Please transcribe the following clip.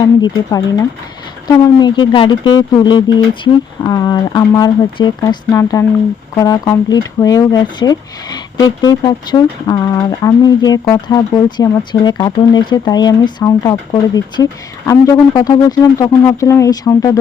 আমি দিতে পারি না। তো আমার মেয়েকে গাড়িতে তুলে দিয়েছি, আর আমার হচ্ছে স্নান টান করা কমপ্লিট হয়েও গেছে, দেখতেই পাচ্ছ। আর আমি যে কথা বলছি, আমার ছেলে কার্টুন দেখছে, তাই আমি সাউন্ডটা অফ করে দিচ্ছি। আমি যখন কথা বলছিলাম তখন ভাবছিলাম এই সাউন্ডটা।